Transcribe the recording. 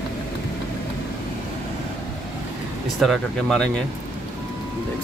इस तरह करके मारेंगे। देख।